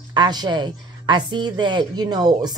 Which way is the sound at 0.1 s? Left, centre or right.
Centre.